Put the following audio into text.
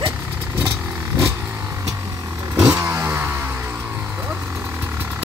(no speech)